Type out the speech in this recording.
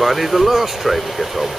Finally, the last train we get on.